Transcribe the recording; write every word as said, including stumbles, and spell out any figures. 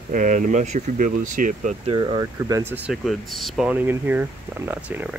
And I'm not sure if you'll be able to see it, but there are Kribensis cichlids spawning in here. I'm not seeing it right.